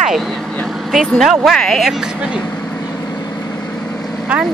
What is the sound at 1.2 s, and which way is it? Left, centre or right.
Speech, centre.